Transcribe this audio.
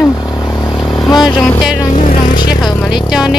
Mà rong chơi rong nhung rong xí hở mà đi cho.